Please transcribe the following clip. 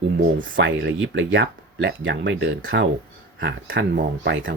อุโมงค์ไฟระยิบระยับและยังไม่เดินเข้า หากท่านมองไปทาง